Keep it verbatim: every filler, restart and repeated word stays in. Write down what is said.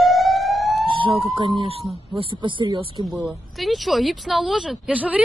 Жалко, конечно. У вас все по-серьезки было. Да ничего, гипс наложат. Я же говорила.